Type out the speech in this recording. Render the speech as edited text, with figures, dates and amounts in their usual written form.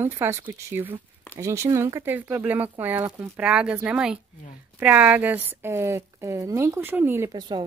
Muito fácil cultivo. A gente nunca teve problema com ela, com pragas, né, mãe? Não. Pragas, nem cochonilha, pessoal.